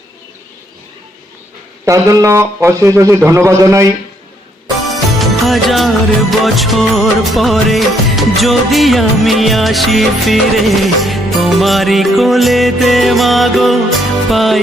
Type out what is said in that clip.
তার জন্য অশেষ অশেষ ধন্যবাদ জানাই। হাজার বছর পরে যদি আমি আসি ফিরে, তোমারই কোলেতে মাগো পাই।